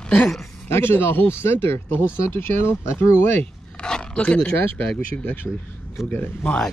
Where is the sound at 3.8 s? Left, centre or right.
Left.